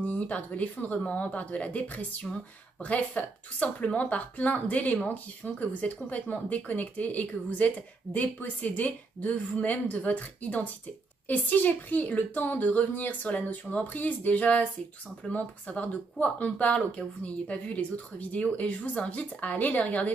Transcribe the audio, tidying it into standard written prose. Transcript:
Par de l'effondrement, par de la dépression, bref, tout simplement par plein d'éléments qui font que vous êtes complètement déconnecté et que vous êtes dépossédé de vous-même, de votre identité. Et si j'ai pris le temps de revenir sur la notion d'emprise, déjà c'est tout simplement pour savoir de quoi on parle au cas où vous n'ayez pas vu les autres vidéos et je vous invite à aller les regarder.